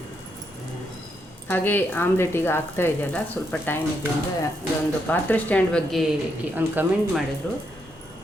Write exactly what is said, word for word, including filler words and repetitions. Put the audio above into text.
ಹಾಗೆ ಆಮ್ಲೆಟ್ ಈಗ ಆಗ್ತಾ ಇದೆಯಲ್ಲ, ಸ್ವಲ್ಪ ಟೈಮ್ ಇದೆ ಅಂದರೆ ಒಂದು ಪಾತ್ರೆ ಸ್ಟ್ಯಾಂಡ್ ಬಗ್ಗೆ ಒಂದು ಕಮೆಂಟ್ ಮಾಡಿದರು.